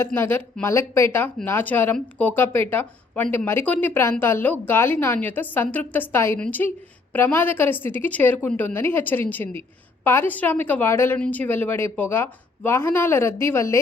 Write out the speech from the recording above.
నగర్, మలక్పేట, నాచారం, కోకాపేట వంటి మరికొన్ని ప్రాంతాల్లో గాలి నాణ్యత సంతృప్త స్థాయి నుంచి ప్రమాదకర స్థితికి చేరుకుంటోందని హెచ్చరించింది. పారిశ్రామిక వాడల నుంచి వెలువడే పొగ, వాహనాల రద్దీ వల్లే.